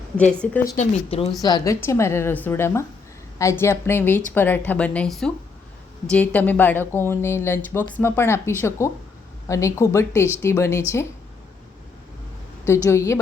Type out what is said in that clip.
જય શ્રી કૃષ્ણ મિત્રો, સ્વાગત છે મારા રસોડામાં. આજે આપણે વેજ પરાઠા બનાવીશું, જે તમે બાળકોને લંચ બોક્સમાં પણ આપી શકો અને ખૂબ જ ટેસ્ટી બને છે. તો જોઈએ.